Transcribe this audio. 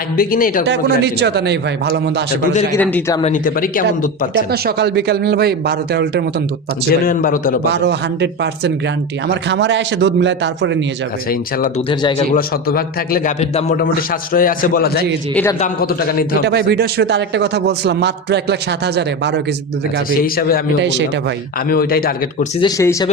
লাগবে কিনা এটা এটা কোনো নিশ্চয়তা নেই ভাই, ভালো মন্দ আশা করা যায় না। দুধের গ্যারান্টিটা আমরা নিতে পারি, কেমন দুধ পাচ্ছেন? এটা আপনার সকাল বিকাল মিলে ভাই 12-13 লিটার মতন দুধ পাচ্ছে। জেনুইন 12-13 পাবে। 12, 100% গ্যারান্টি। আমার খামারে এসে দুধ মিলায় তারপরে নিয়ে যাবে। আচ্ছা, ইনশাল্লাহ দুধের জায়গাগুলো শতভাগ থাকলে গাভীর দাম মোটামুটি সাশ্রয়ী আছে বলা যায়। জি। এটার দাম কত টাকা নির্ধারণ? এটা ভাই ভিডিওর শুরুতে আরেকটা কথা বলছিলাম, মাত্র 1,07,000-এ 12 কেজি দুধের গাভী। সেই হিসাবে আমি এটাই সেটা ভাই, আমি ওইটাই টার্গেট করছি যে সেই হিসাবে।